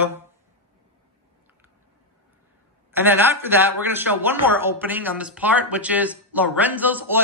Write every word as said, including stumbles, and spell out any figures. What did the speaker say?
And then after that, we're gonna show one more opening on this part, which is Lorenzo's Oil.